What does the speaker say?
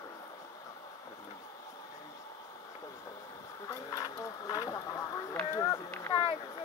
再见。